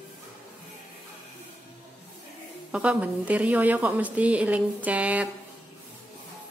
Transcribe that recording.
Pokok menti riyoyo kok mesti eling cat.